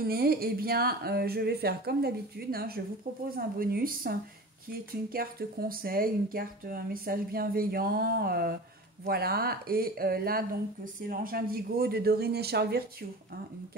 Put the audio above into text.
Eh bien, je vais faire comme d'habitude, hein, je vous propose un bonus qui est une carte conseil, une carte, un message bienveillant, voilà. Et là, donc, c'est l'ange indigo de Dorine et Charles Virtue, hein, une